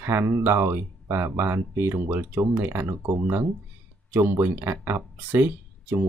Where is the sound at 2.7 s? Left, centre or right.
Right.